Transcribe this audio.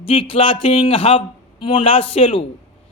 The Clothing Hub, Mondha, Selu.